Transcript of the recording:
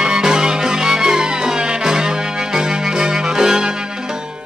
(no speech)